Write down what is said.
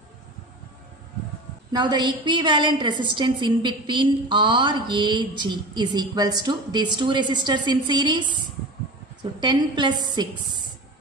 Now the equivalent resistance in between RAG is equals to these two resistors in series. So 10 plus 6.